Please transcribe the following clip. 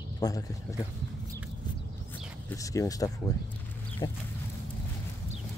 Come on, Lucky, let's go. Just giving stuff away. Okay.